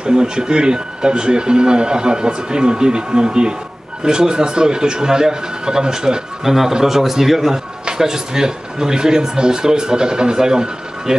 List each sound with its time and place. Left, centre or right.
0.0 s speech: centre